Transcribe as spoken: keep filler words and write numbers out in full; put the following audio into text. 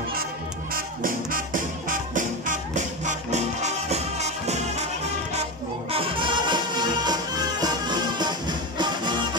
(no speech)